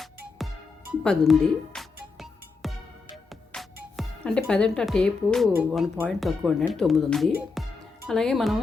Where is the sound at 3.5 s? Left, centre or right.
Centre.